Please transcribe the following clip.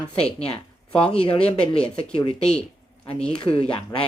SEC เนี่ย ฟ้อง Ethereum เป็นเหรียญ Security อันนี้คืออย่างแรก